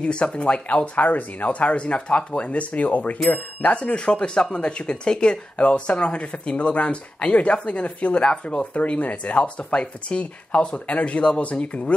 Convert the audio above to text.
You something like L-tyrosine. L-tyrosine I've talked about in this video over here. That's a nootropic supplement that you can take it about 750 milligrams, and you're definitely going to feel it after about 30 minutes. It helps to fight fatigue, helps with energy levels, and you can really